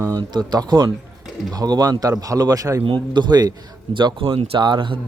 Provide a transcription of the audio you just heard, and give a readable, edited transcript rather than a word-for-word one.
তো তখন ভগবান তার ভালোবাসায় মুগ্ধ হয়ে যখন 4 হাত।